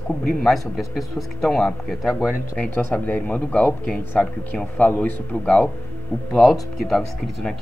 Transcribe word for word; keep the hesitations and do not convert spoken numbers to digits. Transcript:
Descobrir mais sobre as pessoas que estão lá, porque até agora a gente só sabe da irmã do Gal, porque a gente sabe que o Kian falou isso pro Gal, o Plautus, porque estava escrito naquele.